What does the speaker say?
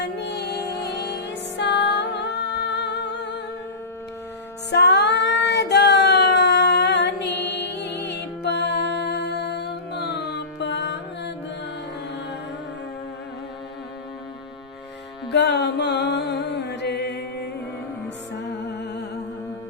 নি সা সা ধ নি পা মা পা গা গা মা রে সা।